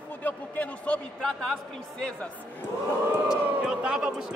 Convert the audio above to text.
Fudeu porque não soube tratar as princesas. Eu tava buscando.